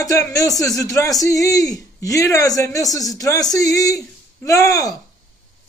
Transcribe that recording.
מילסא זוטרתא היא? יראה זה מילתא זוטרתא היא? לא.